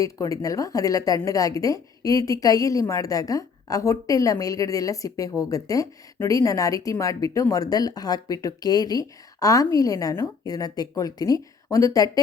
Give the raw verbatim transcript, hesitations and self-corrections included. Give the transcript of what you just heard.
ಇಟ್ಕೊಂಡಿದ್ನಲ್ವ, ಅದೆಲ್ಲ ತಣ್ಣಗಾಗಿದೆ. ಈ ರೀತಿ ಕೈಯಲ್ಲಿ ಮಾಡಿದಾಗ ಆ ಹೊಟ್ಟೆಲ್ಲ ಮೇಲ್ಗಡೆದೆಲ್ಲ ಸಿಪ್ಪೆ ಹೋಗುತ್ತೆ ನೋಡಿ. ನಾನು ಆ ರೀತಿ ಮಾಡಿಬಿಟ್ಟು ಮೊರದಲ್ಲಿ ಹಾಕಿಬಿಟ್ಟು ಕೇರಿ ಆಮೇಲೆ ನಾನು ಇದನ್ನು ತೆಕ್ಕೊಳ್ತೀನಿ. ಒಂದು ತಟ್ಟೆ.